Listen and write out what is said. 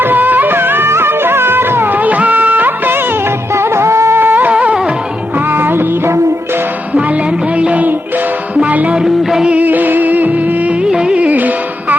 நான் யாரோ, யார் சேர்த்ததோ? ஆயிரம் மலர்களே மலருங்கள்.